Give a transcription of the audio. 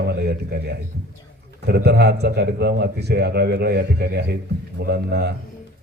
आम्हाला या ठिकाणी आहेत. खरं तर हा आजचा कार्यक्रम अतिशय आगळा वेगळा या ठिकाणी आहेत. मुलांना.